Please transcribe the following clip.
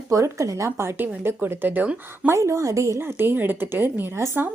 பொருட்கள் எல்லாம் பாட்டி வந்து கொடுத்ததும் மயிலும் அது எல்லாத்தையும் எடுத்துட்டு நேரா.